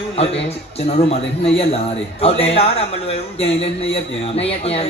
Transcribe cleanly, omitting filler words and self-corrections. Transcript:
ဟုတ်တယ်။ ကျွန်တော်တို့မှလည်း2ရက်လာရတယ်။ ဟုတ်တယ်။ လာတာမလွယ်ဘူး။ ပြန်ရင်လည်း2ရက်ပြန်ရမယ်။ 2ရက်ပြန်။